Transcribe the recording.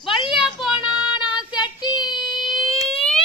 வழியா போனா நான் செட்டி.